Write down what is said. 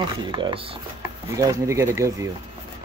For you guys. You guys need to get a good view.